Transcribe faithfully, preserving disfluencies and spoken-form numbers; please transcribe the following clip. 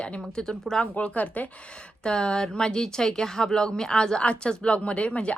आणि मग तिथून पुढं आंघोळ करते. तर माझी इच्छा आहे की हा ब्लॉग मी आज आजच्याच ब्लॉगमध्ये म्हणजे.